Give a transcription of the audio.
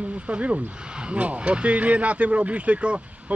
Ustawi równo. No. Bo ty nie na tym robisz, tylko